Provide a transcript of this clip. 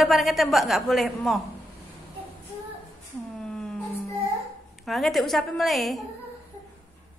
Paling tembak nggak boleh emoh. Makanya diusapi meleh.